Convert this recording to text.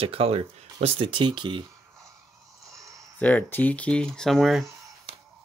The color. What's the T key? Is there a T key somewhere?